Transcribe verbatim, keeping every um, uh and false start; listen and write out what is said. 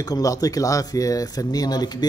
الله يعطيك العافية فنينا الكبير.